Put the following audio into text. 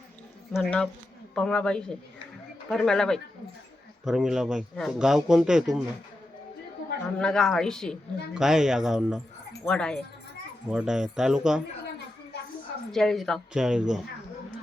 माझं नाव पमाबाई शे, परमेलाबाई. परमिलाबाई. गाव कोणतं आहे तुमचं? आमना गाव आयुषी. काय आहे या गावांना? वडा आहे. वडा आहे. तालुका? चाळीसगाव. चाळीसगाव.